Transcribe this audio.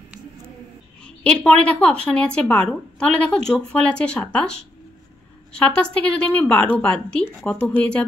এরপরে দেখো অপশানে আছে 12, তাহলে দেখো যোগফল আছে 27, 27 থেকে যদি আমি 12 বাদ দিই কত হয়ে যাবে?